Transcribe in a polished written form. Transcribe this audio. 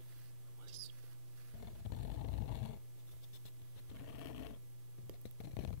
Whisper.